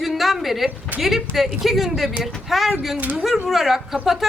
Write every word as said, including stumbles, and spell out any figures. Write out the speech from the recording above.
Günden beri gelip de iki günde bir her gün mühür vurarak kapatarak.